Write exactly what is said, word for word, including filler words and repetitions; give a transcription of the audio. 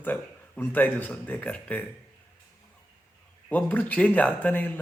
ಉಣ್ತಾ ಇದ್ದೀವಿ ಸದ್ಯಕ್ಕಷ್ಟೇ. ಒಬ್ಬರು ಚೇಂಜ್ ಆಗ್ತಾನೇ ಇಲ್ಲ.